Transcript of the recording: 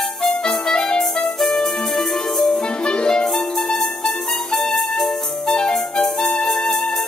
(no speech)